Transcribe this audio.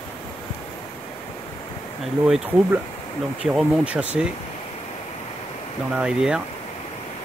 L'eau est trouble, donc il remonte chasser dans la rivière.